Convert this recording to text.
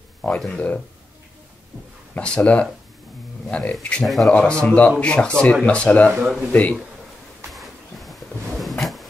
Aydındır. Məsələ, yəni iki nəfər arasında şəxsi məsələ deyil.